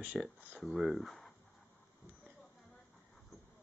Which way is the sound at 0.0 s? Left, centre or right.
Centre.